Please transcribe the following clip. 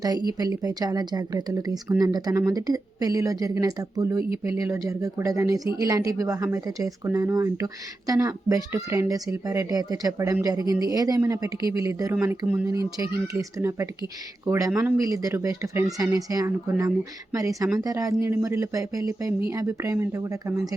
ఈ పెళ్లిపై చాలా జాగ్రత్తలు తీసుకుందంట. తన మొదటి పెళ్లిలో జరిగిన తప్పులు ఈ పెళ్లిలో జరగకూడదనేసి ఇలాంటి వివాహం అయితే చేసుకున్నాను అంటూ తన బెస్ట్ ఫ్రెండ్ శిల్పారెడ్డి అయితే చెప్పడం జరిగింది. ఏదేమైనప్పటికీ వీళ్ళిద్దరూ మనకి ముందు నుంచే హింట్లు ఇస్తున్నప్పటికీ కూడా మనం వీళ్ళిద్దరూ బెస్ట్ ఫ్రెండ్స్ అనేసి అనుకున్నాము. మరి సమంత రాజ్ నిడిమోరులపై పెళ్లిపై మీ అభిప్రాయం ఏంటో కూడా కమెంట్.